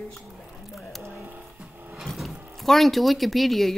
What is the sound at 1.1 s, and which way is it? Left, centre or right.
Bird, right.